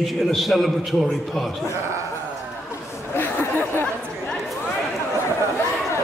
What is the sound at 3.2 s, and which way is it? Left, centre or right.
Chatter, left.